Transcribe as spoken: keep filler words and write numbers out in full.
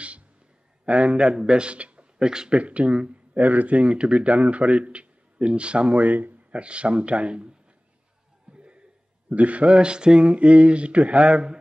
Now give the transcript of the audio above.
And at best expecting everything to be done for it in some way at some time. The first thing is to have.